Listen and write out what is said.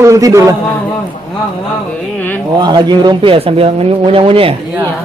Belum tidur lah. Wah, lagi ngerumpi ya sambil ngunyah-ngunyah ya? Iya.